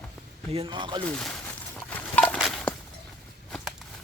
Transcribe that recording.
Ayan mga kaloy.